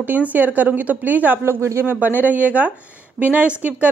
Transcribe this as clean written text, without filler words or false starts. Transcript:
Routine share करूंगी, तो please आप लोग वीडियो में बने रहिएगा, बिना स्किप कर।